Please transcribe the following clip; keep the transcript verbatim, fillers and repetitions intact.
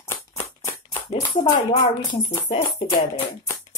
This is about y'all reaching success together.